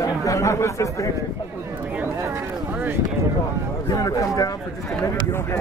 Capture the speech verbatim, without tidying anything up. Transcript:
You're gonna come down for just a minute. You don't have.